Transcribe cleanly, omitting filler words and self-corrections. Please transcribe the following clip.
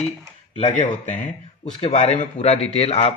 लगे होते हैं, उसके बारे में पूरा डिटेल आप।